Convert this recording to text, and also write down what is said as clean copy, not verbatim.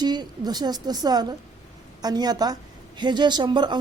जशास तसं आलं. आणि आता हे जे 100.